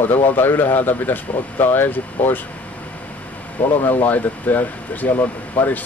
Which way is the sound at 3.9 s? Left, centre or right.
Left.